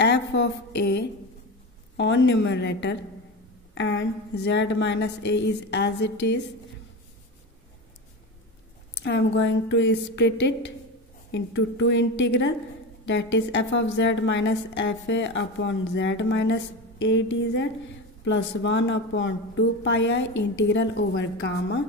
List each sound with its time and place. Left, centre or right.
0.0 s a woman's voice: left
9.0 s a woman's voice: left
20.2 s a woman's voice: left
20.6 s a woman's voice: left